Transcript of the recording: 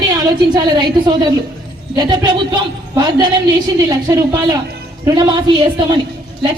ఆలోచించాలి రైతు సోదరులు. గత ప్రభుత్వం వాగ్దానం చేసింది 1,00,000 రూపాయల రుణమాఫీ చేస్తామని.